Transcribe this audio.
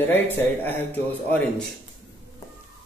The right side I have chose orange.